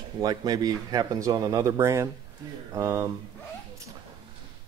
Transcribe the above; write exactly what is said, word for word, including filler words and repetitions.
like maybe happens on another brand. Um,